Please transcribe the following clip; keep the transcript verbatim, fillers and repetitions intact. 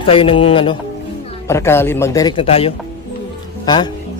Tayo ng ano, Paracale, mag-direct na tayo. Ha?